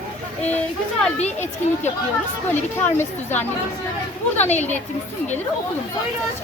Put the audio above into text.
Güzel bir etkinlik yapıyoruz. Böyle bir kermes düzenledik. Buradan elde ettiğimiz tüm geliri okulumuza.